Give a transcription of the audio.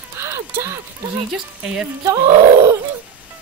Ah, Is he just AFK? No!